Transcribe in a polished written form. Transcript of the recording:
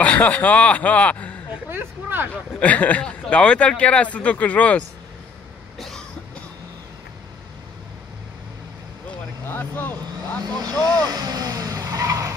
O prins curaj acum. Dar uite-l că era să ducă jos. Lasă-o, lasă-o ușor!